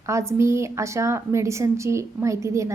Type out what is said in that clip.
आज मी अशा मेडिसिनची माहिती देणार.